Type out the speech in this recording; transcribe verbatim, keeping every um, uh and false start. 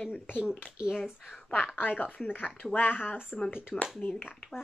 Pink ears that I got from the Character Warehouse. Someone picked them up for me in the Character Warehouse.